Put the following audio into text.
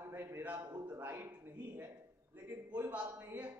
भाई मेरा बहुत राइट नहीं है, लेकिन कोई बात नहीं है।